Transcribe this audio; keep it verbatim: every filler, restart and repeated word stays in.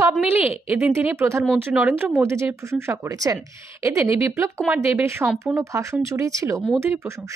সব মিলিয়ে এদিন তিনি প্রধানমন্ত্রী নরেন্দ্র মোদীজির প্রশংসা করেছেন। এদিন বিপ্লব কুমার দেবের সম্পূর্ণ ভাষণ জুড়েই ছিল মোদীর প্রশংসা।